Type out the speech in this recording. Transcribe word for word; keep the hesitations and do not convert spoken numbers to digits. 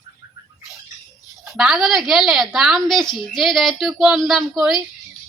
বাজারে গেলে দাম বেশি, যেটা একটু কম দাম করি।